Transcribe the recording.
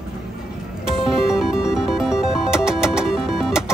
(no speech)